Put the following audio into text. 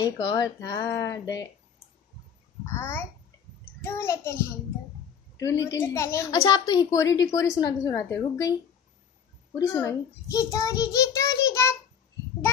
एक और था। और to little hand. Two little. अच्छा, आप तो हिकोरी डिकोरी सुनाते सुनाते रुक गई, पूरी सुनाई। Hickory dickory.